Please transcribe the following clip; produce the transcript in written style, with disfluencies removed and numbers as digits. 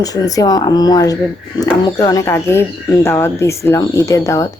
শুনছি আম্মু আসবে, আম্মুকে অনেক আগেই দাওয়াত দিয়েছিলাম, ঈদের দাওয়াত।